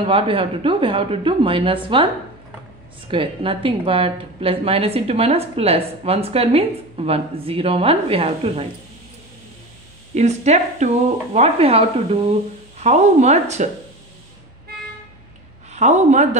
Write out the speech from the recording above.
What we have to do? We have to do minus 1 square. Nothing but plus minus into minus plus 1 square means 1. 0 1 we have to write. In step 2, what we have to do? How much the